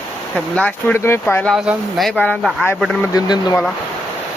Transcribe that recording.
Last video तुम्ही पाहिला असाल, नाही पाहिला तर आय बटनमध्ये देऊन देईन तुम्हाला.